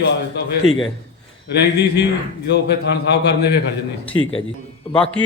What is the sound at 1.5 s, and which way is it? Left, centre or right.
A man's voice, left.